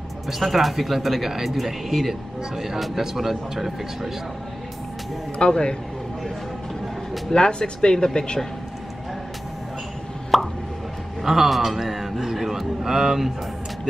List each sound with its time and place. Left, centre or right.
0.3 s speech: centre
5.4 s speech: left
7.3 s speech: left
10.3 s plop: centre
11.2 s speech: centre